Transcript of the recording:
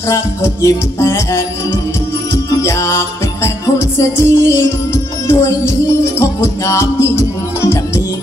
รักคนยิ้มแป้น อยากเป็นแฟนคุณเสียจริงด้วยยิ้มของคุณงามยิ่งดังมี